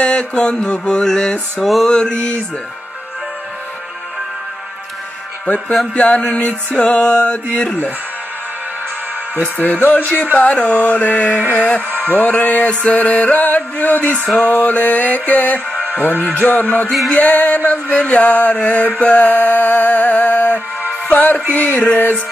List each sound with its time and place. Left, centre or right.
0.0 s mantra: left
0.7 s music: centre
5.9 s music: left
9.4 s music: left
10.3 s music: left